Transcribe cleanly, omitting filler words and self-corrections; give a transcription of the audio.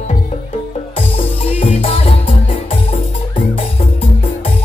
Kita yang.